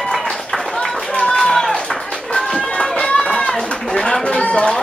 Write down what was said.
Fantastic. You have another song?